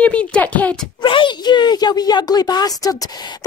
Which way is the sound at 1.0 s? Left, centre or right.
Left.